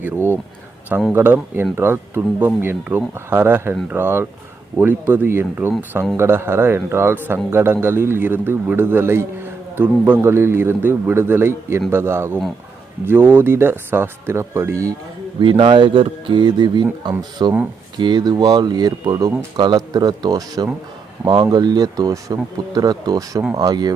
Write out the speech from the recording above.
சங்கடம் என்றால் துன்பம் என்றும், ஹர என்றால் ஒழிப்பது என்றும், சங்கடஹர என்றால் சங்கடங்களில் இருந்து விடுதலை, துன்பங்களில் இருந்து விடுதலை என்பதாகும். ஜோதிட சாஸ்திரப்படி விநாயகர் கேதுவின் அம்சம். கேதுவால் ஏற்படும் களத்திர தோஷம், மாங்கல்ய தோஷம், புத்திர தோஷம் ஆகிய.